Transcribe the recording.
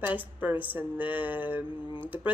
Past person, the